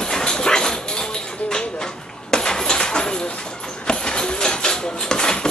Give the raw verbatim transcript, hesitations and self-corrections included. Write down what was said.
I don't know what to do either. Probably was.